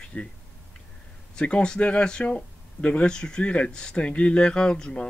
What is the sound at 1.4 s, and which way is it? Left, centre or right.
Speech, left.